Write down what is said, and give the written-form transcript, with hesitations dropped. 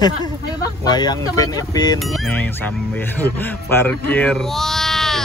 Ayo, Bang. Wayang Upin Ipin. Nih sambil parkir.